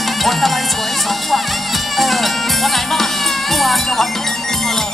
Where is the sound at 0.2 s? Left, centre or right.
Centre.